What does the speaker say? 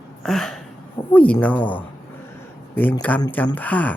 อ่ะโอ้ยนอ เวรกรรมจำผ้า